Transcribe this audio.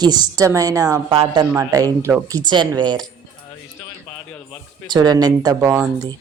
ఇష్టమైన పార్ట్ అనమాట ఇంట్లో కిచెన్ వేర్. చూడండి ఎంత బాగుంది.